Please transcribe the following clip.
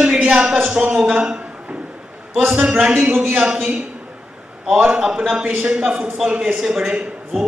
Media आपका strong होगा, personal branding होगी आपकी, और अपना पेशेंट का फुटफॉल कैसे बढ़े वो।